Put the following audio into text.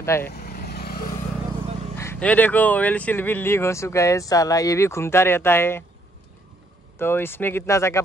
है। ये देखो ऑयल सील भी लीक हो चुका है साला, ये भी घूमता रहता है। तो इसमें कितना जगह।